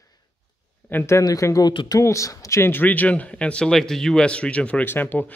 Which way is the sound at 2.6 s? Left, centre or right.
Left.